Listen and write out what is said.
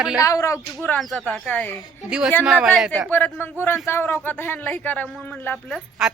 म्हणलं आवराव की गुरांचा आता काय यांना दिवस मावळला आता. जायचंय परत मग गुरांचा आवराव का आता ह्यांनाही करा म्हणून म्हणलं आपलं.